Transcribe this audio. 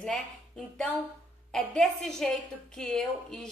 Né? Então, é desse jeito que eu e